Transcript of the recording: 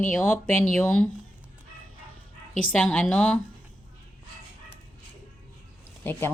I-open yung isang ano. Teka.